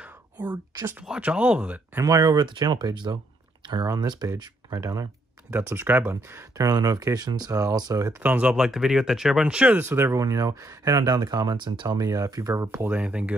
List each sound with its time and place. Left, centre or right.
0.0 s whispering: centre
1.0 s speech: centre
2.0 s speech: right
2.3 s speech: right
3.8 s speech: right
4.7 s speech: right
5.9 s speech: right
6.6 s speech: right
8.2 s speech: centre
8.5 s speech: centre
9.8 s speech: right
10.2 s speech: right
12.0 s speech: right
12.8 s speech: centre